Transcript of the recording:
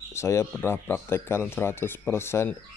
Saya pernah praktekkan 100%